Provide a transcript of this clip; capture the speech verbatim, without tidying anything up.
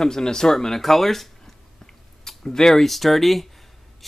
Comes in an assortment of colors. Very sturdy.